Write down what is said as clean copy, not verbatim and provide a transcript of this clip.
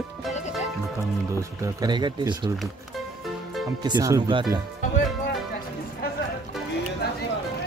दुकान में 200 টাকা। करेगा टेस्ट? केसर। हम किसान उगाता है।